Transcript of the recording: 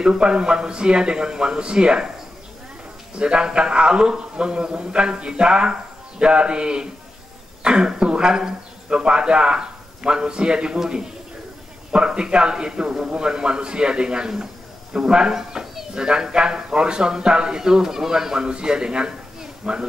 Kehidupan manusia dengan manusia. Sedangkan Aluk menghubungkan kita dari Tuhan kepada manusia di bumi. Vertikal itu hubungan manusia dengan Tuhan, sedangkan horizontal itu hubungan manusia dengan manusia.